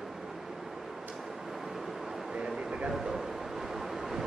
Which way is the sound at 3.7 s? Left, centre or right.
Centre.